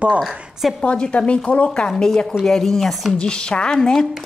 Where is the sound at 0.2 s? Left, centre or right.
Centre.